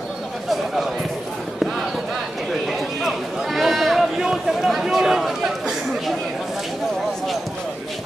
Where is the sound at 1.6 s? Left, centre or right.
Centre.